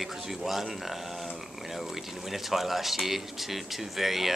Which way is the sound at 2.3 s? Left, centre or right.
Centre.